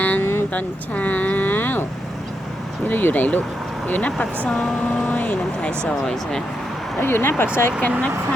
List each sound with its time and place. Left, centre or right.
0.0 s vehicle: left
0.5 s speech: left
2.8 s speech: left
4.4 s speech: centre
5.0 s speech: left
7.0 s speech: left